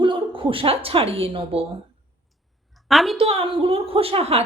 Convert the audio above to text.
খোসা ছাড়িয়ে নেব। আমি তো আমগুলোর খোসা হাত